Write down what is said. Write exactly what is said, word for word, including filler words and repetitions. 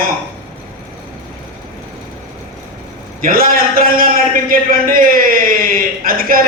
జిల్లా యంత్రాంగాన్ని నడిపించేటువంటి అధికారి.